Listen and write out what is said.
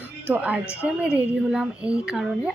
তো আজকে আমি রেডি হলাম এই কারণে।